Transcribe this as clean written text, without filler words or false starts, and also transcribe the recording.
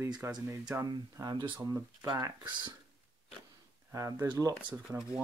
These guys are nearly done. Just on the backs, there's lots of kind of